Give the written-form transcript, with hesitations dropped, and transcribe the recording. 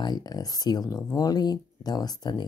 silno voli, da ostane.